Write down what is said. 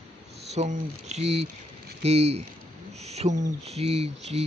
송지희.